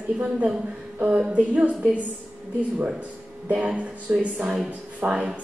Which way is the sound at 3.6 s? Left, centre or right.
Right.